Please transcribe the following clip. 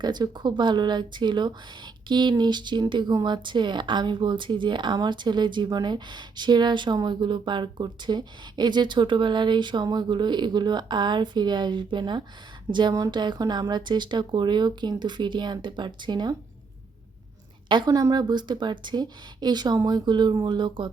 কাছে খুব ভালো লাগছিল, কি নিশ্চিন্তে ঘুমাচ্ছে। আমি বলছি যে আমার ছেলে জীবনের সেরা সময়গুলো পার করছে। এই যে ছোটোবেলার এই সময়গুলো, এগুলো আর ফিরে আসবে না, যেমনটা এখন আমরা চেষ্টা করেও কিন্তু ফিরিয়ে আনতে পারছি না। এখন আমরা বুঝতে পারছি এই সময়গুলোর মূল্য কত।